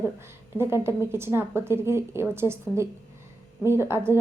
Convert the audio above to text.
ఎందుకంటే మీకు ఇచ్చిన అప్పు తిరిగి వచ్చేస్తుంది. మీరు అర్ధ.